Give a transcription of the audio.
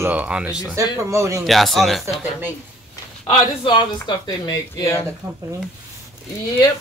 Honestly. They're promoting all the stuff they make. Oh, this is all the stuff they make. Yeah, the company. Yep.